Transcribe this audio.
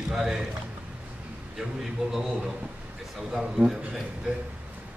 Fare gli auguri di buon lavoro e salutarlo cordialmente.